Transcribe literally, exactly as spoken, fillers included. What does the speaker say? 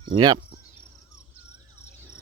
Yep.